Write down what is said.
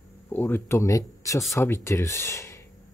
ボルトめっちゃ錆びてるし。